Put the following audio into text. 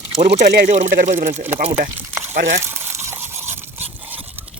ஒரு முட்டை வெள்ளையாகுது, ஒரு முட்டை கருப்பாகுது ஃப்ரெண்ட்ஸ். இந்த பாம்பு முட்டை பாருங்க.